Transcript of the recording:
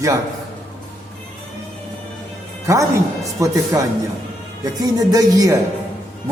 Як камінь спотикання, який не дає.